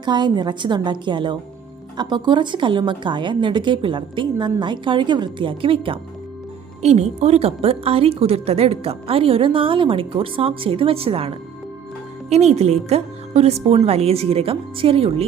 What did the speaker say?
കായ നിറച്ചതുണ്ടാക്കിയാലോ? അപ്പോൾ കുറച്ച് കല്ലുമ്മക്കായ നെടുകെ പിളർത്തി നന്നായി കഴുകി വൃത്തിയാക്കി വെക്കാം. ഇനി ഒരു കപ്പ് അരി കുതിർത്തത് എടുക്കാം. അരി ഒരു 4 മണിക്കൂർ സോക്ക് ചെയ്ത് വെച്ചതാണ്. ഇനി ഇതിലേക്ക് ഒരു സ്പൂൺ വലിയ ജീരകം, ചെറിയുള്ളി,